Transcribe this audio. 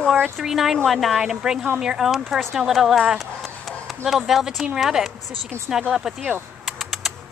3919 and bring home your own personal little velveteen rabbit so she can snuggle up with you.